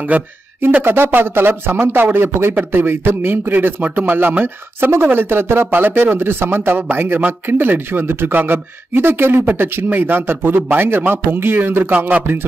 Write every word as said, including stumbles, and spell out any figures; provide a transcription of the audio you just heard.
இந்த கதாபாத்திரத்தால சமந்தாவுடைய புகைப்படத்தை வைத்து மீம் கிரியேட்டர்ஸ் மட்டும் அல்லாமல் சமூக வலைதளத்துல பல பேர் வந்துட்டு சமந்தாவை பயங்கரமா கிண்டல் அடிச்சு வந்துட்டு இருக்காங்க. இதை கேள்விப்பட்ட சின்மயி தான் தற்போது பயங்கரமா பொங்கி எழுந்திருக்காங்க அப்படின்னு.